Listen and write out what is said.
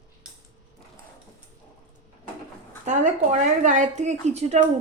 তাহলে কড়াইয়ের গায়ের থেকে কিছুটা।